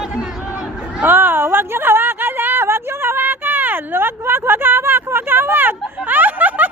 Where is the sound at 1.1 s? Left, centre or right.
Right.